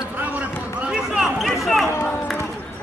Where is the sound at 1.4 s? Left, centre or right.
Centre.